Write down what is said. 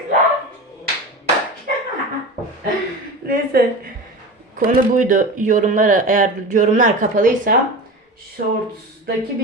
Neyse. Konu buydu. Yorumlara, eğer yorumlar kapalıysa Shorts'taki bir